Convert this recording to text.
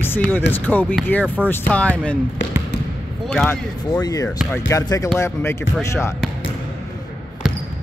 See with his Kobe gear, first time in 4 years. All right, you got to take a layup and make your first shot.